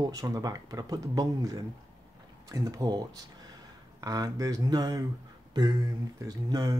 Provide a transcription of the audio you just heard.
Ports are on the back, but I put the bungs in the ports, and there's no boom, there's no